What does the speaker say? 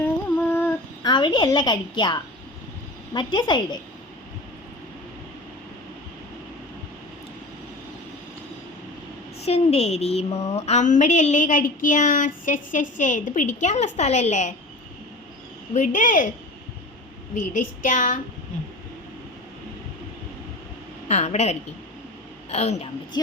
അവിടെയല്ല കടിക്കുക, മറ്റേ സൈഡ്. ശുന്തേരിമോ അമ്പടിയല്ലേ കടിക്കുക. ശേ, ഇത് പിടിക്കാനുള്ള സ്ഥലല്ലേ. വിട് വിട് ഇഷ്ടാ. ആ, അവിടെ കടിക്ക്. എന്റെ അമ്മച്ചി.